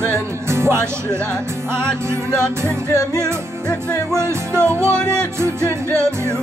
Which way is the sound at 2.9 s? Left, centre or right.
Left.